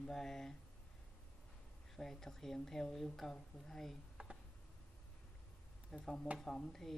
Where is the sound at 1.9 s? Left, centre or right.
Centre.